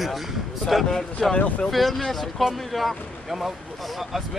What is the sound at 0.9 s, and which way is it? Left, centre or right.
Speech, centre.